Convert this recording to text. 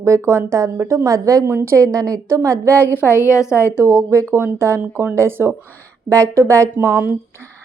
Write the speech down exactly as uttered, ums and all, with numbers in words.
ಹೋಗಬೇಕು ಅಂತ ಅಂದ್ಬಿಟ್ಟು ಮದುವೆಗೆ ಮುಂಚೆಯಿಂದನೂ ಇತ್ತು. ಮದುವೆ ಆಗಿ ಫೈವ್ ಇಯರ್ಸ್ ಆಯಿತು, ಹೋಗಬೇಕು ಅಂತ ಅಂದ್ಕೊಂಡೆ. So back to back mom.